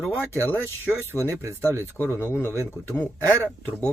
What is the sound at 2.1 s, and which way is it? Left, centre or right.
Speech, left.